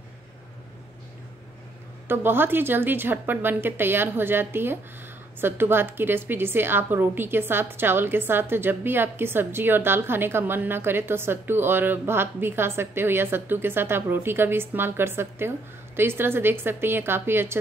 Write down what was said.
तो बहुत ही जल्दी झटपट बन के तैयार हो जाती है सत्तू भात की रेसिपी, जिसे आप रोटी के साथ, चावल के साथ, जब भी आपकी सब्जी और दाल खाने का मन ना करे तो सत्तू और भात भी खा सकते हो, या सत्तू के साथ आप रोटी का भी इस्तेमाल कर सकते हो। तो इस तरह से देख सकते हैं ये काफ़ी अच्छे।